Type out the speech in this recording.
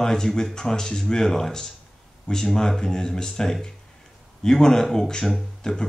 You with prices realised, which in my opinion is a mistake. You want an auction that